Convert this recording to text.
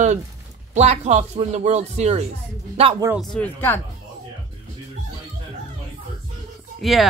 Blackhawks were in the World Series. Not World Series, God. Yeah, it was either 2010 or 2013. Yeah.